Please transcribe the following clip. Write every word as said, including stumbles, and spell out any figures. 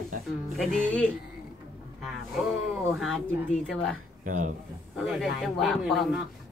ก็ดี โอ้หากินดีแต่ว่า ครับ เออได้จังหวะพร้อม เนาะ